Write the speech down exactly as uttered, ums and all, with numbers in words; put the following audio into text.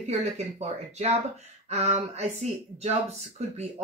If you're looking for a job, um, I see jobs could be